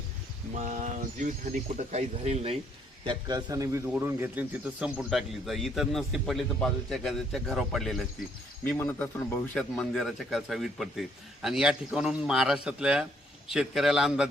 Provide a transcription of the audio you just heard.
जीवितहानी कुठं काही झालेली नाही. त्या कळसाने वीज ओढून घेतली आणि तिथं संपून टाकली. तर इथं नसती पडली तर बाजूच्या गजाच्या घरावर पडलेली असती. मी म्हणत असतो ना, भविष्यात मंदिराच्या कळसा वीज पडते. आणि या ठिकाणून महाराष्ट्रातल्या शेतकऱ्याला अंदाज.